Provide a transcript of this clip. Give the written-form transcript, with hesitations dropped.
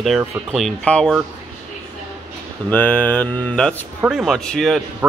There for clean power. And then that's pretty much it.